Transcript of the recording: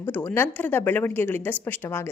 ಎಂಬುದು ನಂತರದ ಬೆಳವಣಿಗೆಗಳಿಂದ ಸ್ಪಷ್ಟವಾಗಿದೆ.